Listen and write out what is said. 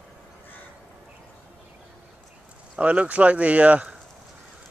Oh, it looks like the